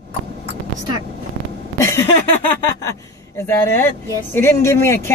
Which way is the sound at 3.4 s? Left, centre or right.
Centre.